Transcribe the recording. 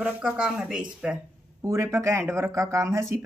Work का काम है बे इस पे, पूरे पे का हैंड वर्क का काम है।